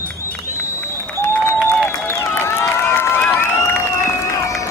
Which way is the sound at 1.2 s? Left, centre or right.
Left.